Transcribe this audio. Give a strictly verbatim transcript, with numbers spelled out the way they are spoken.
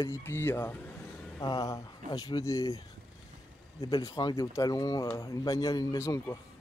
Hippie à, à, à je veux des, des belles fringues, des hauts talons, euh, une bagnole, une maison, quoi.